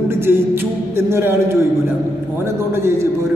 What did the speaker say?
ജയിച്ചു എന്നൊരാൾ ചോദിക്കൂല. ഓനെന്തുകൊണ്ട് ജയിച്ചു? ഇപ്പോൾ ഒരു